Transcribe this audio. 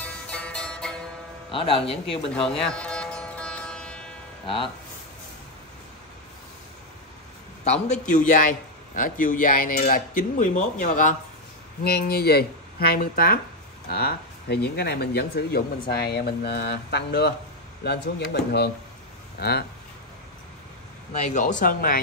Ở đờn vẫn kêu bình thường nha. Đó. Tổng cái chiều dài, ở chiều dài này là 91 nha bà con. Ngang như gì? 28. Đó. Thì những cái này mình vẫn sử dụng, mình xài, mình tăng đưa lên xuống vẫn bình thường. Đó. Này gỗ sơn mài.